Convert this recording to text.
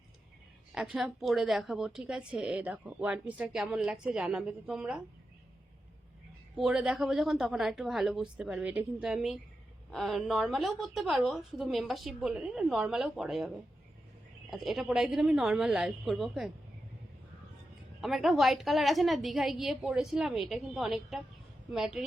একসময় পরে দেখাবো, ঠিক আছে? এই দেখো ওয়ান পিসটা কেমন লাগছে জানাবে তো তোমরা। পরে দেখাবো যখন, তখন আর একটু ভালো বুঝতে পারবে। এটা কিন্তু আমি নর্মালেও পরতে পারবো, শুধু মেম্বারশিপ বলে না, এটা নর্মালেও পরা যাবে। আচ্ছা, এটা পরে একদিন আমি নর্মাল লাইভ করবো, ওকে? আমার একটা হোয়াইট কালার আছে না, দীঘায় গিয়ে পরেছিলাম, এটা কিন্তু অনেকটা ম্যাটেরিয়াল।